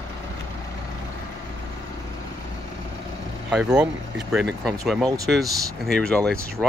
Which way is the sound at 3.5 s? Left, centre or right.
Centre.